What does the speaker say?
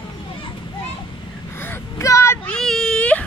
Gabi!